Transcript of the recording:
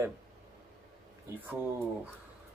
Il faut.